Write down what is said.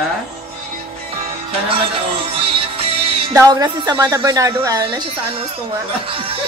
Sana madaog. Daog na si Samantha Bernardo, kaya na siya sa ano nga.